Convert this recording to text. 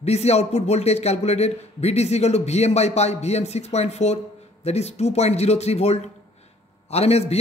DC output voltage calculated, VDC equal to Vm by pi, Vm 6.4, that is 2.03 volt. RMS.